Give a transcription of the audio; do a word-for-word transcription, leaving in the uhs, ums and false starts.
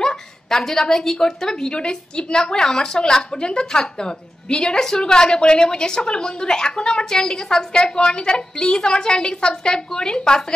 তার জন্য আপনাকে কি করতে হবে, ভিডিওটা স্কিপ না করে আমার সঙ্গে লাস্ট পর্যন্ত থাকতে হবে। ভিডিওটা শুরু করার আগে বলে নেবো, যে সকল বন্ধুরা এখনো আমার চ্যানেলটিকে সাবস্ক্রাইব করেনি তারা প্লিজ আমার চ্যানেলটিকে সাবস্ক্রাইব করে নিন, পাশ।